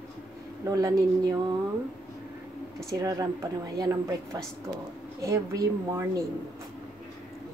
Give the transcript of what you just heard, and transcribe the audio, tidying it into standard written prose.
Lola ninyo. Kasi rarampa naman. Yan ang breakfast ko every morning.